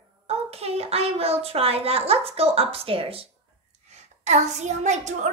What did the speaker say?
Okay, I will try that. Let's go upstairs. Elsia, my throat.